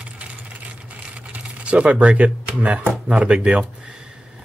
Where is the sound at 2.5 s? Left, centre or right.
Right.